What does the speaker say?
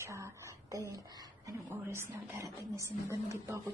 Siya dahil anong oras na darating na si Madam, di pa ako.